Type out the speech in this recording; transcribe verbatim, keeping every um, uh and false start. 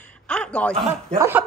À, rồi hết, hết.